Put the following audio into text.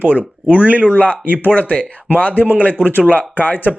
പോലും ഉള്ളിലുള്ള ഇപ്പോഴത്തെ മാധ്യമങ്ങളെക്കുറിച്ചുള്ള കാഴ്ച.